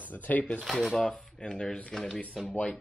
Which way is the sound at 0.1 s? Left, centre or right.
Left.